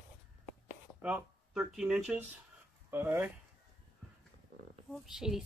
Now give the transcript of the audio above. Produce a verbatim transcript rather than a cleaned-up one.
About thirteen inches by Oh, shady.